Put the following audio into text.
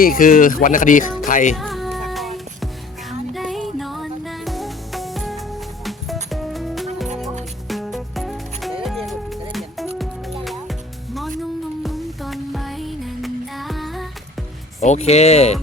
นี่คือวรรณคดีไทย คำได้นอนนั้น มองนุ่มนุ่มนุ่มต้นไม้นั่นนะ โอเค